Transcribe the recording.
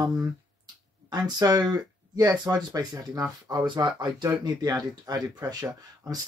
And so, yeah, so I just basically had enough. I was like, I don't need the added pressure.